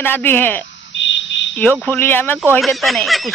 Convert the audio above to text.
ना दी है, यो खुलिया में कह देता नहीं कुछ।